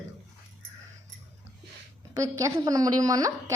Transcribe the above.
இப்போ கேன்சல் பண்ண முடியுமான்னா?